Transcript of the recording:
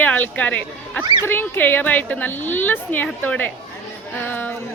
ആൾക്കാരെ അത്രയും കെയറായിട്ട് നല്ല സ്നേഹത്തോടെ.